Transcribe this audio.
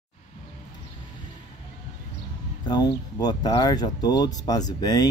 Então, boa tarde a todos, paz e bem.